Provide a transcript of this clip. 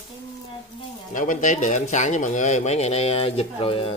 Nấu bánh tét để ăn sáng nha mọi người. Mấy ngày nay dịch rồi.